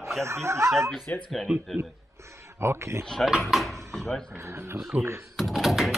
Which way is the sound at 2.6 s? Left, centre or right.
Right.